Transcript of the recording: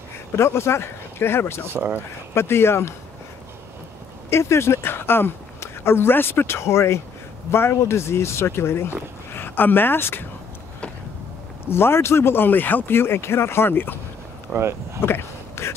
But let's not get ahead of ourselves. Sorry. But if there's a respiratory viral disease circulating, a mask largely will only help you and cannot harm you. Right. Okay.